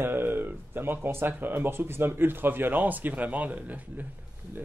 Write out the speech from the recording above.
Finalement consacre un morceau qui se nomme Ultraviolence, qui est vraiment le